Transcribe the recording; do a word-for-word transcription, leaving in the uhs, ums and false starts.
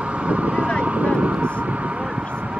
Hyvä.